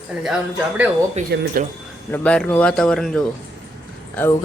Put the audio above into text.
અને જવાનું છે આપણે ઓફિસે મિત્રો. અને બહારનું વાતાવરણ જુઓ આવું.